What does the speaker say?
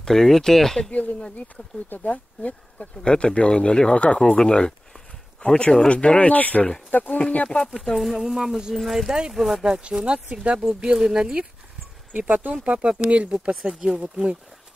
Привитые. Это белый налив какой-то, да? Нет? Как это белый налив. А как вы угнали? Вы что, разбираетесь, что ли? Так у меня папа-то, у мамы же на Айдае была дача. У нас всегда был белый налив. И потом папа мельбу посадил. Вот мы.